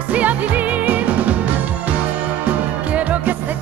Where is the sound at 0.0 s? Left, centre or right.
Right.